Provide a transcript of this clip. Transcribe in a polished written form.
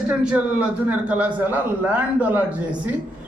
Residential junior కళాశాల land allot చేసి.